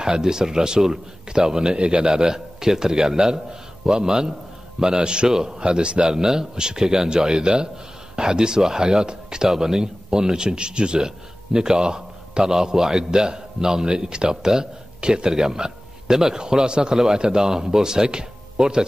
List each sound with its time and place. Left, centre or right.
0.0 s a man's voice: centre